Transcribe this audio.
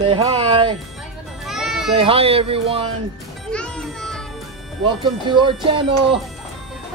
Say hi. Say hi, everyone. Welcome to our channel.